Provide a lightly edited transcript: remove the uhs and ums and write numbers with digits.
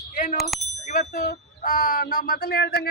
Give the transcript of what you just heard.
ಏನು ಇವತ್ತು ನಾವು ಮೊದಲು ಹೇಳ್ದಂಗೆ.